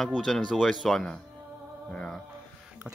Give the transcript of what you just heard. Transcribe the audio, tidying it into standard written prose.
菇真的是会酸啊，对啊。